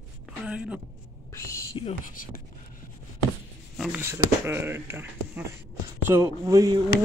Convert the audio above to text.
Right up here for a second. I'm gonna set it right down. Okay. So we.